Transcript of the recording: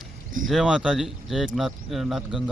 જય માતાજી, જય નાથ ગંગા.